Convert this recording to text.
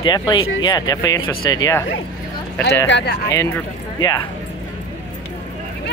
Definitely, yeah, definitely interested, yeah. But, I will grab that and yeah.